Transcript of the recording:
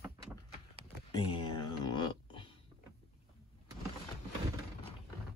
And